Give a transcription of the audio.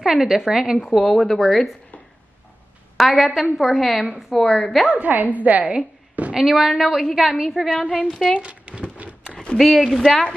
Kind of different and cool with the words. I got them for him for Valentine's Day. And you want to know what he got me for Valentine's Day? The exact